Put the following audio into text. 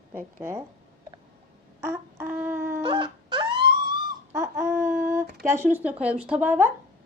Bekle. Aa. Aa. Gel şunun üstüne koyalım. Şu tabağı ver.